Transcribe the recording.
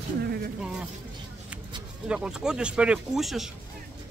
Так вот сходишь, перекусишь.